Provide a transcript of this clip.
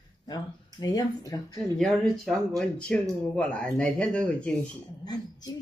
啊，哪样补上？这你要是全国，你庆祝不过来，哪天都有惊喜。那你惊。